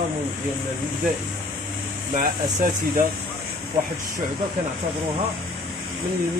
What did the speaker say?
التضامن ديالنا المبدئي مع أساتذة واحد الشعبة كنعتبروها من.